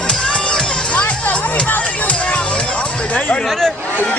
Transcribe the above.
Martha, what we about to do, girl? There you go.